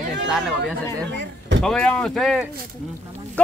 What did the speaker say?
¿Cómo se llama usted?